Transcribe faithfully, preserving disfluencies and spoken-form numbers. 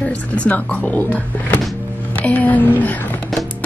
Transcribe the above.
It's not cold. And